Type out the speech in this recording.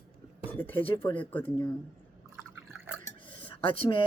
근데 대질 뻔했거든요. 아침에.